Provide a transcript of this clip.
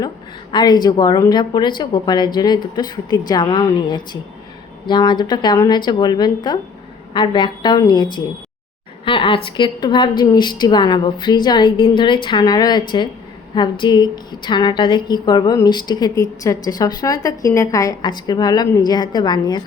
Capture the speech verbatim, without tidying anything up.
আর এই যে গরম যা পড়েছে, গোপালের জন্য দুটো সুতির জামাও নিয়েছি। জামা দুটো কেমন হয়েছে বলবেন তো? আর ব্যাগটাও নিয়েছি। আর আজকে একটু ভাবছি মিষ্টি বানাবো। ফ্রিজে অনেক দিন ধরে ছানা রয়েছে, ভাবছি ছানাটা দিয়ে কী করবো, মিষ্টি খেতে ইচ্ছে হচ্ছে। সবসময় তো কিনে খাই, আজকে ভাবলাম নিজে হাতে বানিয়ে।